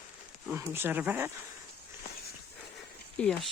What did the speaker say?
О, вже рве. І я.